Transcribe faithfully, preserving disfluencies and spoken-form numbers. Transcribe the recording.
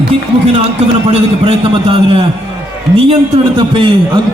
Kick ಮುಖೇನ ಅಂಕವನ್ನು ಪಡೆಯೋದಕ್ಕೆ ಪ್ರಯತ್ನ ಮಾಡ್ತಾ ಇದ್ರೆ ನಿಯಂತ್ರಣ ತಪ್ಪಿ ಅಂಕ.